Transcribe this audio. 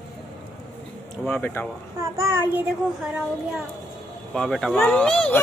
वाह बेटा वाह। पापा ये देखो हरा हो गया। वाह बेटा वाह।